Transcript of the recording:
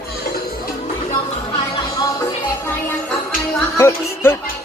เฮ้ยเฮ้ย